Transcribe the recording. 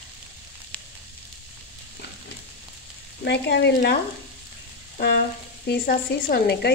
මේක ඇවිල්ලා pizza season එක.